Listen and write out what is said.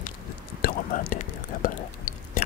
조금만 더 해볼래?